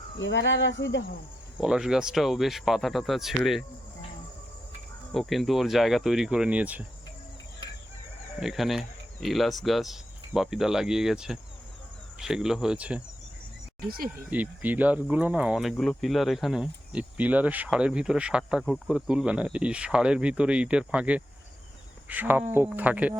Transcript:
এবার আর অসুবিধা হবে না। পলাশ গাছটাও বেশ পাতা টাতা ছেড়ে ও কিন্তু ওর জায়গা তৈরি করে নিয়েছে। এখানে ইলাস গাছ বাপিদা লাগিয়ে গেছে, সেগুলো হয়েছে। এই পিলারগুলো না, অনেকগুলো পিলার এখানে, এই পিলারের সারের ভিতরে সারটা হুট করে তুলবে না, এই সারের ভিতরে ইটের ফাঁকে সাপ পোক থাকে।